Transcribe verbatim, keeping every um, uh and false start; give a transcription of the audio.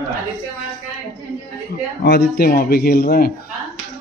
आदित्य वहाँ पे खेल रहे हैं।